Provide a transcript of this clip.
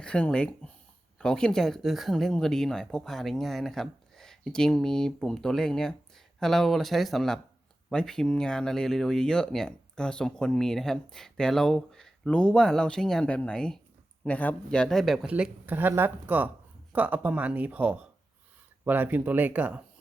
เครื่องเล็ก ผมคิดใจเออเครื่องเล็กมันก็ดีหน่อยพกพาได้ง่ายนะครับ จริงๆมีปุ่มตัวเลขเนี้ยถ้าเราใช้สำหรับไว้พิมพ์งานอะไรเร็วๆเยอะๆเนี่ยก็สมควรมีนะครับ แต่เรารู้ว่าเราใช้งานแบบไหน นะครับ อยากได้แบบเล็กกระทัดรัดก็เอาประมาณนี้พอ เวลาพิมพ์ตัวเลขก็